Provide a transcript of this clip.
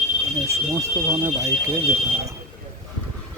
এখানে সমস্ত ধরনের বাইকে যারা।